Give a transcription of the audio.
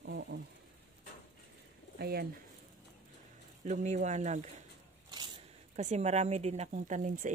Oo. Ayan. Lumiwanag. Kasi marami din akong tanim sa